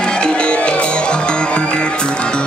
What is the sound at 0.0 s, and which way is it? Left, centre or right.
Music, centre.